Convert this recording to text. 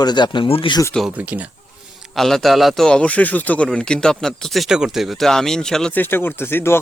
করে যে আপনার মুরগি সুস্থ হবে কিনা। আল্লাহ তাআলা তো অবশ্যই সুস্থ করবেন, কিন্তু আপনার তো চেষ্টা করতে হবে। তো আমি ইনশাল্লাহ চেষ্টা করতেছি, দোয়া।